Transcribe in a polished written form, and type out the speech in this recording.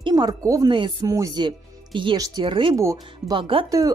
и морковные смузи. Ешьте рыбу, богатую